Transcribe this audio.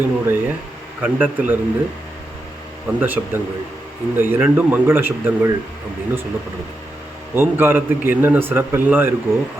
கண்டத்திலிருந்து வந்த சப்தங்கள். இந்த இரண்டும் மங்கள சப்தங்கள் அப்படின்னு சொல்லப்படுறது. ஓம்காரத்துக்கு என்னென்ன சிறப்பெல்லாம் இருக்கோ